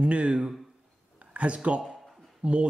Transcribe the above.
New has got more